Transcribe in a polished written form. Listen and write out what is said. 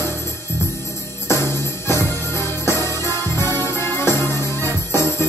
(no speech)